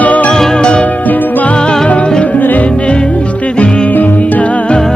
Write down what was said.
Madre, en este día.